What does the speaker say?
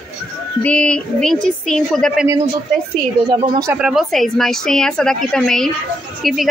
De 25, dependendo do tecido. Eu já vou mostrar pra vocês. Mas tem essa daqui também, que fica